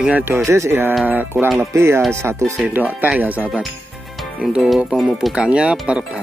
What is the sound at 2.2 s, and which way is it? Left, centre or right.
Speech, right.